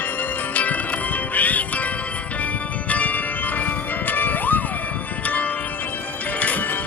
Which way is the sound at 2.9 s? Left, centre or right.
Left.